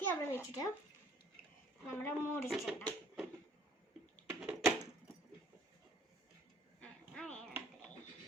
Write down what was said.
അവിടെ വെച്ചിട്ട് നമ്മൾ മുറിച്ചിടാം. അങ്ങനെയാണല്ലേ.